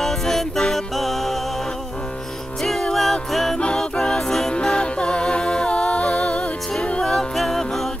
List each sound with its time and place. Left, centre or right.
0.0 s music: centre
2.6 s music: centre
3.5 s music: centre